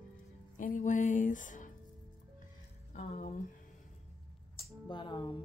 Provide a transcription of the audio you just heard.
Anyways, but.